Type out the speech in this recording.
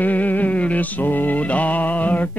Is so dark.